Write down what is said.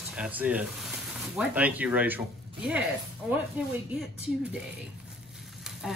That's it. Thank you, Rachel. Yes. What did we get today?